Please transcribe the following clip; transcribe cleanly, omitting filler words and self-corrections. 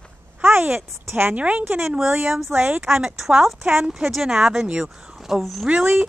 Hi, it's Tanya Rankin in Williams Lake. I'm at 1210 Pigeon Avenue, a really